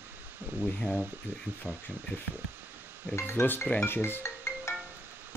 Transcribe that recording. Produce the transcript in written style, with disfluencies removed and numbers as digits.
We have infarction. If those branches.